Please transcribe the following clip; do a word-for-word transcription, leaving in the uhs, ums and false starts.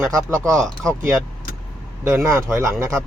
นะครับ แล้วก็เข้าเกียร์ เดินหน้าถอยหลังนะครับ